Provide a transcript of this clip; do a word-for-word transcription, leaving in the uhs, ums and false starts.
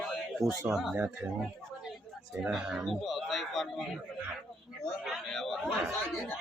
ผู้สอนยาถึง เสนาหาร ครับ